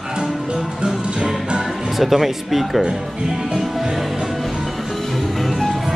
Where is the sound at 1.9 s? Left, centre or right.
Centre.